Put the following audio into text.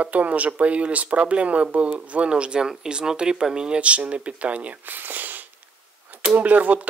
Потом уже появились проблемы, был вынужден изнутри поменять шины питания. Тумблер вот.